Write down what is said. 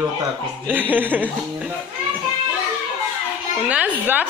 Вот так вот. У нас завтра.